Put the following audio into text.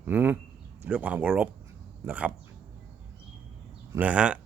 ด้วยความเคารพนะครับ นะฮะ